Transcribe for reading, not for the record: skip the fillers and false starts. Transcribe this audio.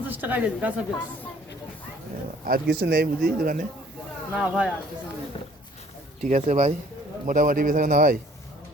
50 টাকা কেজি কাঁচা পেঁয়াজ। আর কিছু নেই বুঝি দোকানে? না ভাই, আর কিছু নেই। ঠিক আছে ভাই, মোটামুটি বেচাকেনা হয়।